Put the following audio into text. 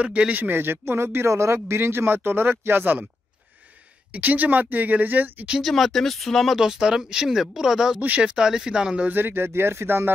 Gelişmeyecek. Bunu bir olarak birinci madde olarak yazalım. İkinci maddeye geleceğiz. İkinci maddemiz sulama dostlarım. Şimdi burada bu şeftali fidanında özellikle diğer fidanlar